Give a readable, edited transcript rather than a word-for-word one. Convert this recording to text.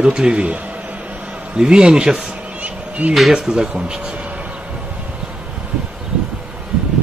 Идут левее. Левее они сейчас и резко закончатся.